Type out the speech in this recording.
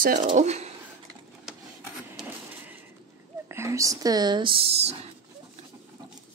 So there's this.